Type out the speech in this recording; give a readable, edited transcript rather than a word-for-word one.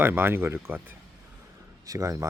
시간이 많이 걸릴 것 같아요. 시간이 많이.